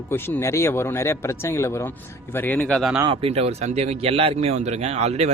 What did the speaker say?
Question நிறைய வரும், நிறைய பிரச்சனைகள் வரும். இவர் ரேணுகா தானா அப்படின்ற ஒரு சந்தேகம் எல்லாருக்குமே வந்துருங்க. ஆல்ரெடி.